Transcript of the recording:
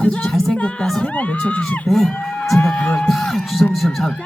잘생겼다 세 번 외쳐주실 때 제가 그걸 다 주섬주섬 잘.